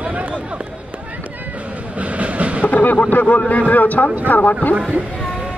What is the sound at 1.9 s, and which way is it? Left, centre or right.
Train, right.